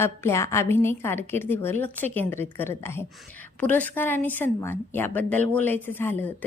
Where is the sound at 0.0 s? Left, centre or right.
Centre.